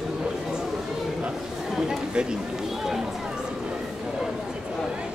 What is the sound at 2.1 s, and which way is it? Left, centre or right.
Speech, centre.